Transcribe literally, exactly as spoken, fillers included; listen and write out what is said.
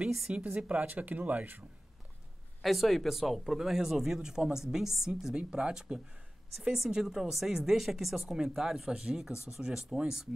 Bem simples e prática aqui no Lightroom. É isso aí, pessoal. O problema é resolvido de forma bem simples, bem prática. Se fez sentido para vocês, deixe aqui seus comentários, suas dicas, suas sugestões.